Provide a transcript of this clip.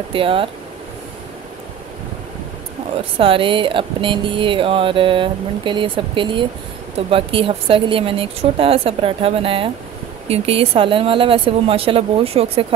तैयार। और सारे अपने लिए और हस्बैंड के लिए, सबके लिए। तो बाकी हफ्सा के लिए मैंने एक छोटा सा पराठा बनाया, क्योंकि ये सालन वाला वैसे वो माशाल्लाह बहुत शौक़ से खा।